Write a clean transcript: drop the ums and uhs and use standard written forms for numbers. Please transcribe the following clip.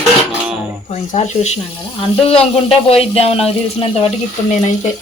పోయినసారి చూసినాం కదా, అంటూ అనుకుంటే పోయిద్దాము నాకు తెలిసినంత వాటికి. ఇప్పుడు నేనైతే.